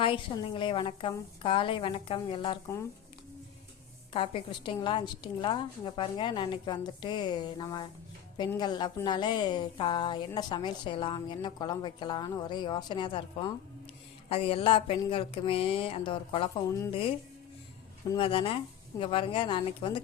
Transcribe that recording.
Hi சொந்தங்களே, வணக்கம். காலை வணக்கம் எல்லாருக்கும். காப்பி குடிச்சிட்டிங்களா, அடிச்சிட்டிங்களா? இங்கே பாருங்கள், நான் இன்றைக்கி வந்துட்டு நம்ம பெண்கள் அப்படின்னாலே என்ன சமையல் செய்யலாம், என்ன குழம்பு வைக்கலாம்னு ஒரே யோசனையாக தான் இருப்போம். அது எல்லா பெண்களுக்குமே அந்த ஒரு குழப்பம் உண்டு, உண்மை தானே? இங்கே பாருங்கள், நான் இன்றைக்கி வந்து